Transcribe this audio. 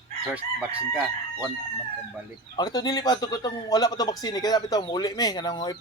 First vaccine ka, 1 month kang balik. Ang ito dili pa to kung wala pa to vaccine kaya bitaw muli mi kanang.